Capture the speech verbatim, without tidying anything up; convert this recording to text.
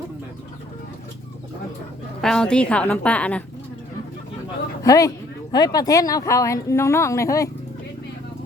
ไปเอาที่เขาน้ำปลานะ เฮ้ย เฮ้ยประเทศเอาเขาให้น้องๆหน่อยเฮ้ย